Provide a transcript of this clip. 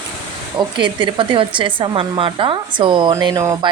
Okay, Tirupati వచ్చేసాం అనమాట. So నేను.